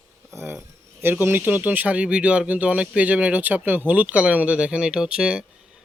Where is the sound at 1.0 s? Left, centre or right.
Right.